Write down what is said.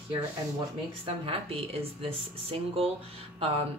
Here, and what makes them happy is this single